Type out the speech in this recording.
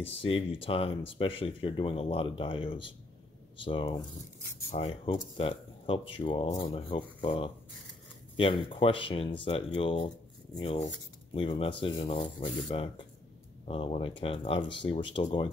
Save you time, especially if you're doing a lot of diodes. So I hope that helps you all, and I hope if you have any questions that you'll leave a message and I'll write you back when I can. Obviously, we're still going